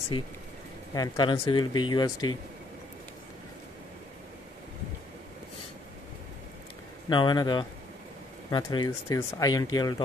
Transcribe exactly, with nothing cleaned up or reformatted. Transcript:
And currency will be U S D. Now another method is this intl.